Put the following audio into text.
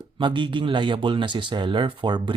Magiging liable na si seller for